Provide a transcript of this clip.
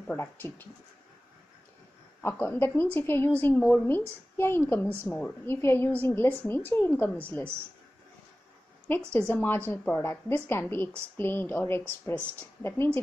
Productivity. That means if you are using more means your income is more. If you are using less means your income is less. Next is a marginal product. This can be explained or expressed. That means if